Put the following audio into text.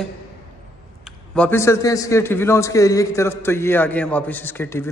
वापस चलते हैं इसके टीवी लॉन्च के एरिया की तरफ। तो ये आ गए हैं वापस इसके टीवी।